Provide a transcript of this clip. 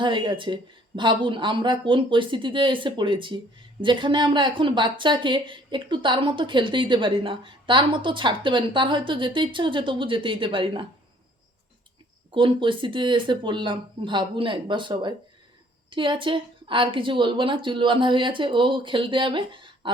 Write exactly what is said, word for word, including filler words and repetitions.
হয়ে গেছে। ভাবুন আমরা কোন পরিস্থিতিতে এসে পড়েছি, যেখানে আমরা এখন বাচ্চাকে একটু তার মতো খেলতে দিতে পারি না, তার মতো ছাড়তে পারি না, তার হয়তো যেতে ইচ্ছা হচ্ছে তবু যেতে দিতে পারি না। কোন পরিস্থিতিতে এসে পড়লাম ভাবুন একবার সবাই। ঠিক আছে, আর কিছু বলবো না, চুল বাঁধা হয়ে গেছে, ও খেলতে যাবে।